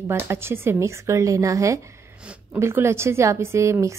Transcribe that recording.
बार अच्छे से मिक्स कर लेना है, बिल्कुल अच्छे से आप इसे मिक्स।